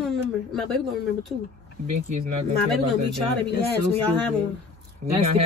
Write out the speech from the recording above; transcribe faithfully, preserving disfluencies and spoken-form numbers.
Remember, my baby gonna remember too. Binky is not gonna care about My baby gonna be trying to be ass so when y'all have one. That's the